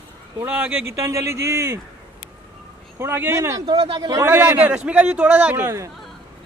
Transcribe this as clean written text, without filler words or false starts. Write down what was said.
थोड़ा आगे गीतांजलि जी, थोड़ा आगे आइए ना, थोड़ा आगे, रश्मिका जी थोड़ा आगे।